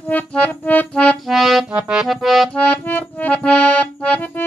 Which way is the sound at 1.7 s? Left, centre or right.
Centre.